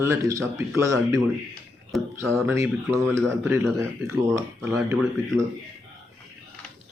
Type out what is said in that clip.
നല്ല ടേസ്റ്റ്. ആ പിക്കിളൊക്കെ അടിപൊളി. സാധാരണ എനിക്ക് പിക്കിളൊന്നും വലിയ താല്പര്യമില്ലാത്ത പിക്കിൾ കൊള്ളാം, നല്ല അടിപൊളി പിക്കിള്.